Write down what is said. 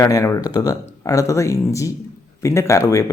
ഞാനിവിടെ എടുത്തത്. അടുത്തത് ഇഞ്ചി, പിന്നെ കറിവേപ്പില.